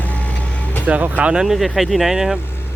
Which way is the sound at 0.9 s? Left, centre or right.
Right.